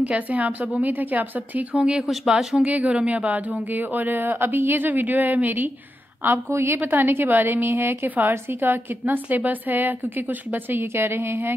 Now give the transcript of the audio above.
कैसे हैं आप सब? उम्मीद है कि आप सब ठीक होंगे, खुशबाश होंगे, घरों में आबाद होंगे। और अभी ये जो वीडियो है मेरी, आपको ये बताने के बारे में है कि फ़ारसी का कितना सिलेबस है, क्योंकि कुछ बच्चे ये कह रहे हैं।